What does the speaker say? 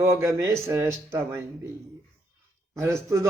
యోగమే శ్రేష్టమైంది. ప్రస్తుతం.